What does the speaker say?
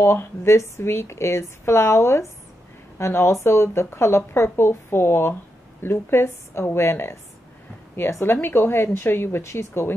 This week is flowers and also the color purple for lupus awareness. Yeah, so let me go ahead and show you what she's going.